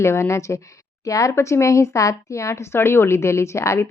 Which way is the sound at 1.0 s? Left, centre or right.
Left.